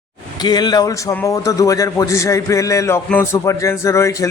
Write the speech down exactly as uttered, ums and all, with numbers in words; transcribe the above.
কে এল রাহুল সম্ভবত দু হাজার পঁচিশ আইপিএলে লখনৌ সুপার জায়ান্টসের হয়ে খেলতে।